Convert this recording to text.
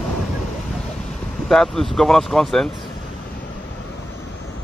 The title is Governor's Consent.